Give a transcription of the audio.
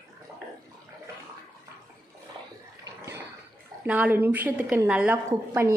4 நிமிஷத்துக்கு நல்லா குக் பண்ணி.